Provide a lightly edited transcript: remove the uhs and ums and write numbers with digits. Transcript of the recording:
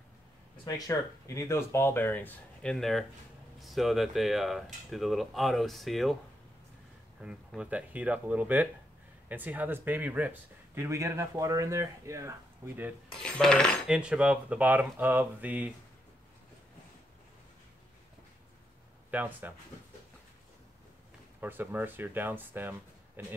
Just make sure you need those ball bearings in there so that they do the little auto seal, and let that heat up a little bit and see how this baby rips. Did we get enough water in there? Yeah, we did. About an inch above the bottom of the downstem, or submerge your downstem an inch.